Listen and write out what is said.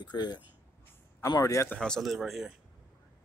The crib. I'm already at the house. I live right here.